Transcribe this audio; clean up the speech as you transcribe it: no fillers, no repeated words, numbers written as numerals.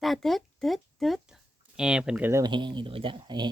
ຕາຕຶດຕຶດຕຶດ แอร์เพิ่นก็เริ่มแห้งอีกแล้วจ้ะ